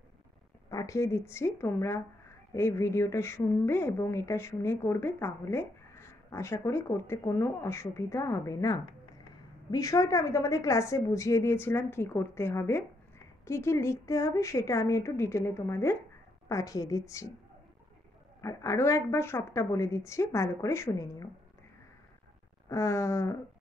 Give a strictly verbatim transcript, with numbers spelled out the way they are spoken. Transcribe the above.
পাঠিয়ে দিচ্ছি, তোমরা এই ভিডিওটা শুনবে এবং এটা শুনে করবে, তাহলে আশা করি করতে কোনো অসুবিধা হবে না। বিষয়টা আমি তোমাদের ক্লাসে বুঝিয়ে দিয়েছিলাম কি করতে হবে, কি কি লিখতে হবে, সেটা আমি একটু ডিটেলে তোমাদের পাঠিয়ে দিচ্ছি। আর আরও একবার সবটা বলে দিচ্ছি, ভালো করে শুনে নিও।